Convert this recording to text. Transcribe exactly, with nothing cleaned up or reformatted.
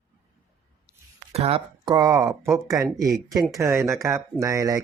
ครับก็พบกันอีกเช่นเคยนะครับในราย